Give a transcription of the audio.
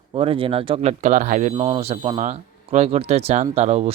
Original chocolate colour hybrid মাগুর মাছের পোনা ক্রয় করতে চান, তারা অবশ্যই।